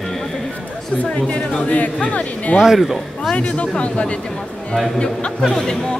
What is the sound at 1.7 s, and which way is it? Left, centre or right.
Speech, left.